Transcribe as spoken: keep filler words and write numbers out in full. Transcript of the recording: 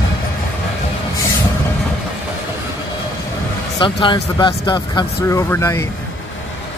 Sometimes the best stuff comes through overnight.